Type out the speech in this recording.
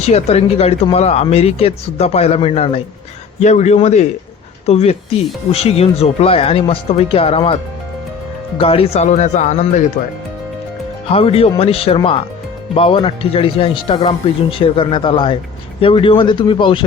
अशी अतरंगी गाडी तुम्हाला अमेरिकेत सुद्धा पाहायला मिळणार नाही. या व्हिडिओमध्ये तो व्यक्ती उशी घेऊन झोपलाय आणि मस्तपैकी आरामात गाडी चालवण्याचा आनंद घेतोय. हा व्हिडिओ मनीष शर्मा 5248 या इंस्टाग्राम पेजून शेअर करण्यात आला आहे. या व्हिडिओमध्ये तुम्ही पाहू शकता.